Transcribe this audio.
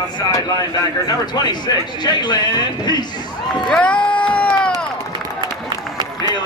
Outside linebacker, number 26, Jalen Peace. Yeah! Jalen.